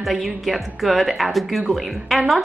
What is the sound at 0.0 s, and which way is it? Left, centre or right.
A woman's voice, centre.